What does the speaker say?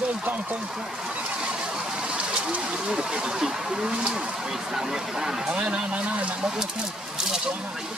កង់កង់ ណាណាណាណាណាមកខ្ញុំ។